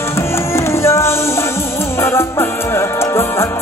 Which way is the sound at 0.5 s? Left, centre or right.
Left.